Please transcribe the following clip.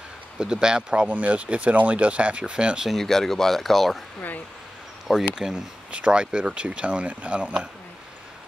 But the bad problem is if it only does half your fence, then you've got to go buy that color. Right. Or you can stripe it or two-tone it. I don't know. Right.